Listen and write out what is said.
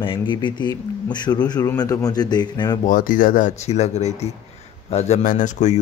महंगी भी थी। शुरू शुरू में तो मुझे देखने में बहुत ही ज़्यादा अच्छी लग रही थी, पर जब मैंने उसको।